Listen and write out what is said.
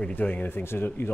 Really doing anything, so you